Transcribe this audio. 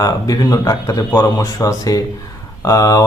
বিভিন্ন ডাক্তারের পরামর্শ আছে।